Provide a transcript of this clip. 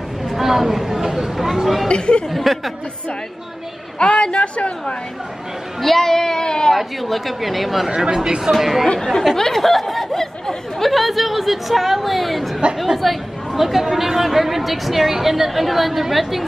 Not showing mine. Yeah. Why'd you look up your name on Urban Dictionary? Because it was a challenge. It was like, look up your name on Urban Dictionary and then underline the red things.